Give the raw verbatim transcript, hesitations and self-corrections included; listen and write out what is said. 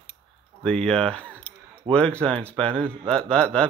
The uh, Workzone spanners, that, that, that.